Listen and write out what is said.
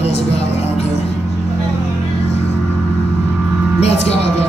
About it, I don't care. Matt's got my back.